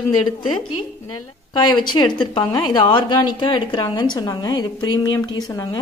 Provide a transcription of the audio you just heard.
இருந்து எடுத்து நல்லா காய வச்சு எடுத்துருப்பாங்க. இது ஆர்கானிக்காக எடுக்கிறாங்கன்னு சொன்னாங்க. இது ப்ரீமியம் டீ சொன்னாங்க.